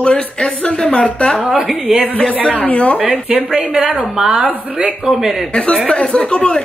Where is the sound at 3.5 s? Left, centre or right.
Centre.